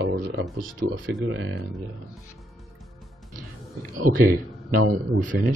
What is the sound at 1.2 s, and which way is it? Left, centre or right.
Speech, right.